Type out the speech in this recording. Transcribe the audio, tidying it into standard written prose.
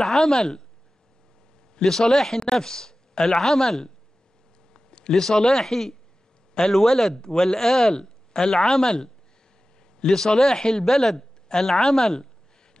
العمل لصلاح النفس، العمل لصلاح الولد والآل، العمل لصلاح البلد، العمل.